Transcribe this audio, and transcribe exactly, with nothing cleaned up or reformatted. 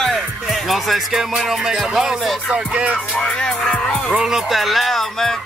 You know what I'm saying? Scare money don't make no money. Superstar guest. Yeah, rolling up that loud, man.